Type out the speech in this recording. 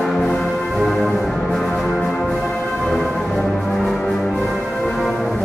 (no speech)